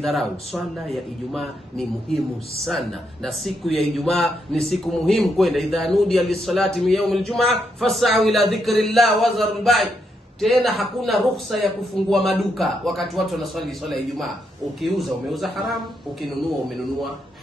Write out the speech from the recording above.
Dharau swala ya Ijumaa ni muhimu sana, na siku ya Ijumaa ni siku muhimu kwenda. Idha nudiya lisalati min yaumi ljumaa fasau ila dhikrillah wazarul bai. Tena hakuna ruhusa ya kufungua maduka wakati watu wanaswali swala ya Ijumaa. Ukiuza umeuza haramu, ukinunua umenunua.